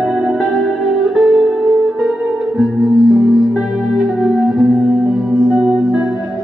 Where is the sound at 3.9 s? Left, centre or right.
Centre.